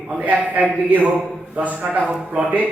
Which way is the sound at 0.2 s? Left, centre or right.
Right.